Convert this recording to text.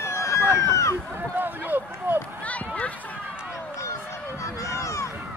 Kom op!